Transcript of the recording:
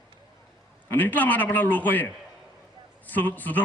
અને એટલા માટે આપણા લોકોએ સુધર.